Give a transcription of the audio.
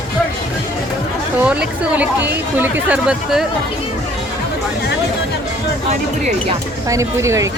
Horlicks കുലുക്കി, കുലുക്കി സർബത്ത്, പാനിപ്പൂരി കഴിക്കാം. പാനിപ്പൂരി കഴിക്കാം.